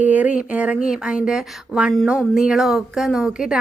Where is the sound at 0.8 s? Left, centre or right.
Centre.